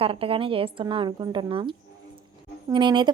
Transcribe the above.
కరెక్ట్గానే చేస్తున్నా అనుకుంటున్నాం. ఇంక నేనైతే.